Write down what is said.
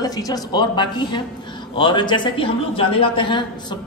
Features और बाकी हैं। और जैसे कि हम लोग जाने जाते हैं सब।